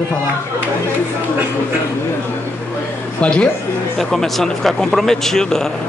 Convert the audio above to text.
Falar. Pode ir? Está começando a ficar comprometida.